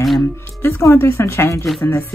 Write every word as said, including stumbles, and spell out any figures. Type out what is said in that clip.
And just going through some changes in the